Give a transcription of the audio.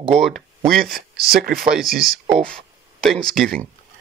God with sacrifices of thanksgiving.